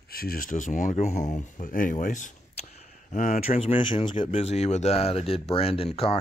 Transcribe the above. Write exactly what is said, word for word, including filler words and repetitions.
She just doesn't want to go home. But anyways, uh, transmissions, get busy with that. I did Brandon Cox.